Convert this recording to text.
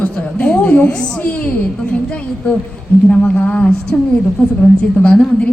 네, 오, 네. 역시 또 굉장히 또 이 드라마가 시청률이 높아서 그런지 또 많은 분들이.